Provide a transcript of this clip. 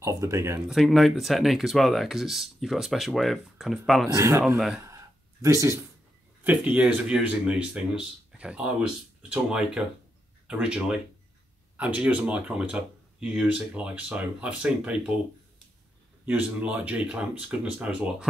Of the big end. I think note the technique as well there, because you've got a special way of kind of balancing that on there. This is 50 years of using these things. Okay. I was a toolmaker originally, and to use a micrometer, you use it like so. I've seen people using them like G-clamps, goodness knows what.